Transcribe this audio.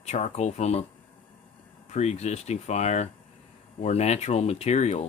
charcoal from a pre-existing fire, or natural material.